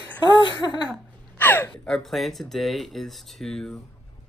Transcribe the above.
Our plan today is to